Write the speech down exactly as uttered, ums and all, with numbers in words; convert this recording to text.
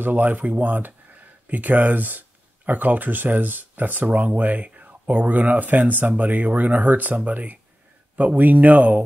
The life we want because our culture says that's the wrong way, or we're gonna offend somebody, or we're gonna hurt somebody. But we know.